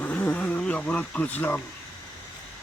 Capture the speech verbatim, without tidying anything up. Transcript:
আমি অপরাধ করেছিলাম।